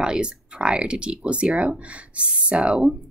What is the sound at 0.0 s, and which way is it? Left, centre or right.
Speech, centre.